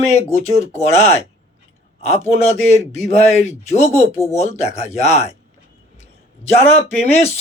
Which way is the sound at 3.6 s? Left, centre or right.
Left.